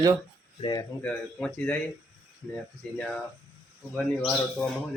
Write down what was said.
જો આપણે શું કહેવાય, પહોંચી જઈએ ને પછી ત્યાં ખબરની વારો તો આમાં શું.